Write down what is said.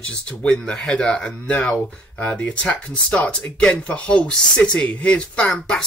To win the header, and now the attack can start again for Hull City. Here's Van Basten.